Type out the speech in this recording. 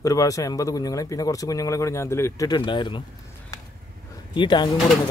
ഒരു പ്രാവശ്യം 80 കുഞ്ഞുങ്ങളെയും പിന്നെ കുറച്ച് കുഞ്ഞുങ്ങളെയും കൂടി ഞാൻ ഇതിൽ ഇട്ടിട്ടുണ്ടായിരുന്നു. ഈ ടാങ്കും കൂടെ ഒന്ന്